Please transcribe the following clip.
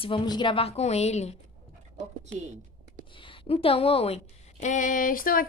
Vamos gravar com ele. Ok. Então, Owen, estou aqui.